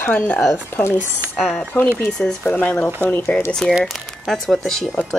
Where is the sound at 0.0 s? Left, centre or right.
Left.